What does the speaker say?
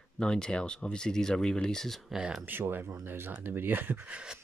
Ninetales. Obviously these are re-releases. I'm sure everyone knows that in the video.